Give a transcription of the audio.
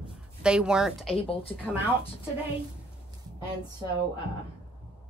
They weren't able to come out today. And so,